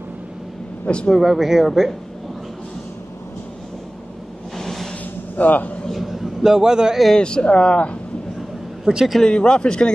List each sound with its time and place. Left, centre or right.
0.8 s speech: centre
1.1 s speech: centre
4.6 s a sound: centre
5.3 s speech: left
5.9 s a sound: centre
7.2 s speech: centre
8.8 s speech: centre
9.2 s speech: centre